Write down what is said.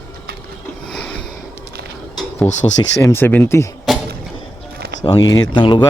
Puso 6M70. So ang init ng lugar.